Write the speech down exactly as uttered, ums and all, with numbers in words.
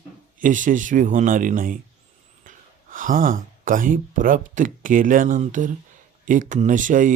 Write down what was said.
यशस्वी होणारी नाही. हां, काही प्राप्त केल्यानंतर एक नशा.